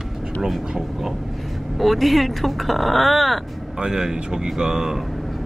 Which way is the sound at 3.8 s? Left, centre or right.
Centre.